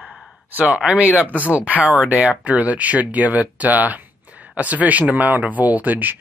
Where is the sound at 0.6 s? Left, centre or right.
Centre.